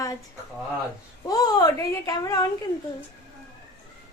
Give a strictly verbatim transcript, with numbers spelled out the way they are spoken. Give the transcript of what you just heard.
কাজ। ও, এই যে ক্যামেরা অন কিন্তু।